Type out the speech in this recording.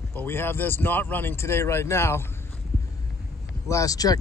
But we have this not running today right now. Last check.